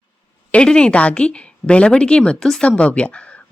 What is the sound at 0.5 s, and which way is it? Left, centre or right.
Speech, centre.